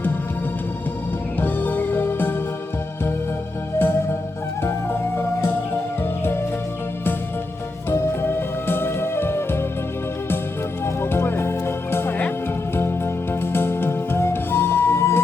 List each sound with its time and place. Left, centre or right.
1.4 s music: left
3.8 s music: left
7.9 s music: left
10.8 s music: left
13.4 s music: left